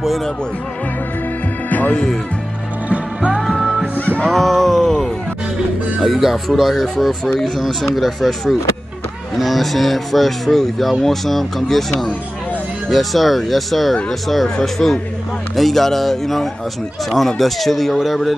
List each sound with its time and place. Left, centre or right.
1.7 s music: left
2.9 s music: right
3.3 s music: centre
4.3 s a sound: centre
6.0 s speech: centre
12.9 s speech: centre